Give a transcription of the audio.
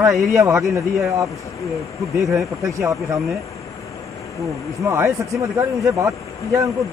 Area वहाँ की नदी है, आप खुद देख रहे हैं प्रत्यक्ष आपके सामने। तो इसमें आए सक्षम अधिकारी, उनसे बात की जाए, उनको।